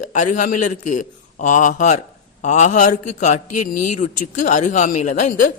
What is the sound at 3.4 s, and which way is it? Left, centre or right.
Speech, left.